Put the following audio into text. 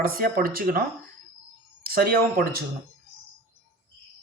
கடைசியாக படிச்சுக்கணும், சரியாகவும் படிச்சுக்கணும்.